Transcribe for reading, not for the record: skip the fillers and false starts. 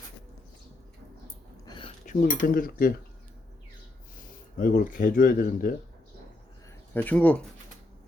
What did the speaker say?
친구도 땡겨줄게. 아, 이걸 개 줘야 되는데. 야, 친구.